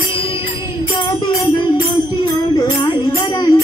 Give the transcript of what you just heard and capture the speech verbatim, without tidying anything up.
கோபியர்கள் கோஷ்டியோடு ஆடி வராண்டி.